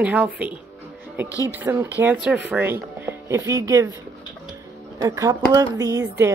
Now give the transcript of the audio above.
Healthy. It keeps them cancer free. If you give a couple of these daily.